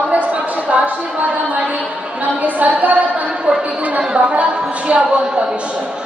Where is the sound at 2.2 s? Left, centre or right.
Right.